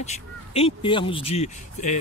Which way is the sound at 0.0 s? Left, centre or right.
Centre.